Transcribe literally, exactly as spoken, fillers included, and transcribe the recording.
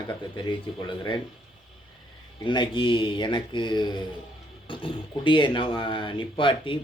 வணக்கத்தை தெரிவித்துக் கொள்கிறேன். இன்னைக்கு எனக்கு குடியை ந நிப்பாட்டி.